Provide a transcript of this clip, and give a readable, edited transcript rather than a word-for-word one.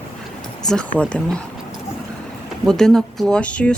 Заходимо. Будинок площею